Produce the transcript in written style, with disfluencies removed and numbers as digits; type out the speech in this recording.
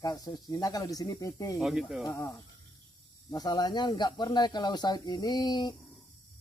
Cina kalau di sini PT. Oh gitu. Masalahnya nggak pernah kalau sawit ini.